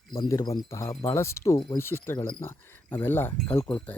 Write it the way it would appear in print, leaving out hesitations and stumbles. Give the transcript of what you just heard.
ಬಂದಿರುವಂತಹ ಭಾಳಷ್ಟು ವೈಶಿಷ್ಟ್ಯಗಳನ್ನು ನಾವೆಲ್ಲ ಕಳ್ಕೊಳ್ತಾ.